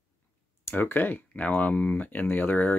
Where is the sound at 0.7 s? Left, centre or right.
Left.